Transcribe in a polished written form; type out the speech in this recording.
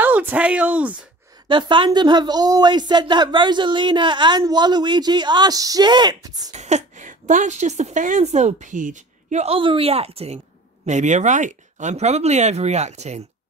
Tails! The fandom have always said that Rosalina and Waluigi are shipped! That's just the fans though, Peach. You're overreacting. Maybe you're right. I'm probably overreacting.